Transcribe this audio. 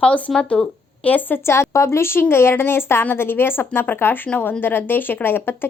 House ಮತ್ತು S Chand publishing ಎರಡನೇ ಸ್ಥಾನದಲ್ಲಿವೆ. ಸಪ್ನಾ ಪ್ರಕಾಶನ ಒಂದರದ್ದೇ 70%